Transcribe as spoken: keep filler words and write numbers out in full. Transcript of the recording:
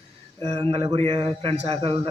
எங்களுக்குரிய friends ஆக்கள்.